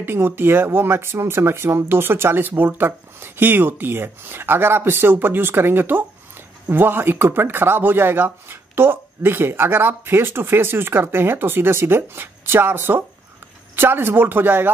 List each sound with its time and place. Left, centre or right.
0.0 s speech: right